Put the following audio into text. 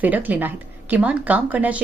फिरकले नाहीत. किमान काम करण्याची.